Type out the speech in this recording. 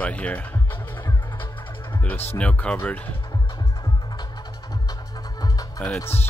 Right here, that is snow covered, and it's